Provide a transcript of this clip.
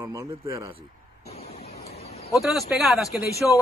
Normalmente era así. Outra das pegadas que deixou.